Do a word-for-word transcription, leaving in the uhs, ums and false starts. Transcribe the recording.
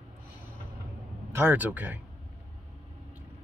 Tired's okay.